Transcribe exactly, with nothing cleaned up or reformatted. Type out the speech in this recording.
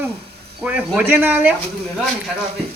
કોઈ હોજે ના આલે. આ બધું મેલો ને, હેડો આપણે.